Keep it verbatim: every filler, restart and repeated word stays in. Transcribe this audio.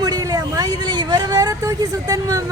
முடியலையாம்மா, இதுல இவரை வேற தூக்கி சுத்தணுமாம்மா.